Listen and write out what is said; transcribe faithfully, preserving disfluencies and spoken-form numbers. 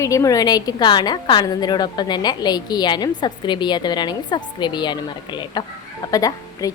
Video മുഴുവനായിട്ടും കാണുക. കാണുന്നതിനോടൊപ്പം തന്നെ ലൈക്ക് ചെയ്യാനും സബ്സ്ക്രൈബ് ചെയ്യാത്തവരാണെങ്കിൽ സബ്സ്ക്രൈബ് ചെയ്യാനും മറക്കല്ലേ കേട്ടോ. അപ്പോൾ ഇതാ.